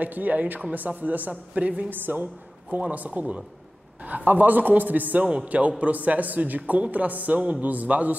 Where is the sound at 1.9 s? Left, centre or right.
Right.